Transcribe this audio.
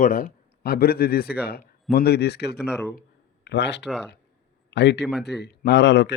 కూడా అభివృద్ధి దిశగా ముందుకు తీసుకెళ్తున్నారు రాష్ట్ర IT మంత్రి నారా లోకేష్.